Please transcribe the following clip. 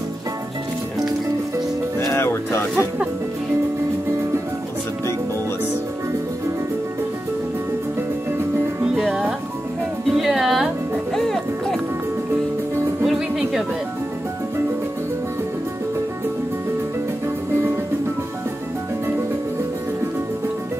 Now we're talking. That was a big bolus. Yeah. Yeah. What do we think of it?